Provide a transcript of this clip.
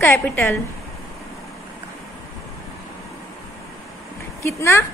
Capital. कितना?